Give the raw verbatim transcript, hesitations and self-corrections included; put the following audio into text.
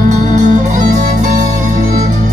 (no speech)